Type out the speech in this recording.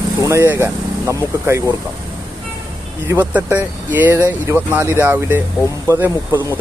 തുണയേകാൻ നമുക്ക് കൈകോർക്കാം. 28/7/24 രാവിലെ 9:30 മുതൽ.